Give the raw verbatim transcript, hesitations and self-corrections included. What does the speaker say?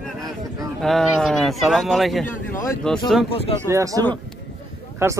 Ha, assalomu alaykum. Do'stim, yaxshimi? Qarshi.